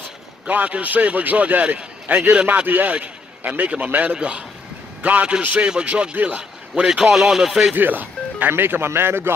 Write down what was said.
God can save a drug addict and get him out the attic and make him a man of God. God can save a drug dealer when they call on the faith healer and make him a man of God.